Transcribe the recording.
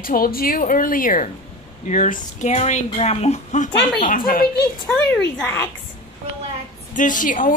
Told you earlier, you're scaring Grandma. Somebody tell her relax. Relax. Does she always?